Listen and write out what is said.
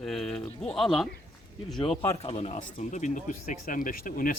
Bu alan bir jeopark alanı aslında. 1985'te UNESCO